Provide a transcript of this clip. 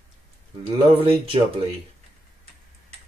Lovely jubbly.